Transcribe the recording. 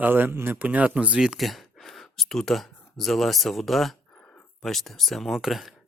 Але непонятно, звідки ось тут взялася вода. Бачите, все мокре.